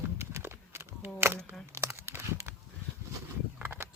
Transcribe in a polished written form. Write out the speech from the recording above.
โคนะคะ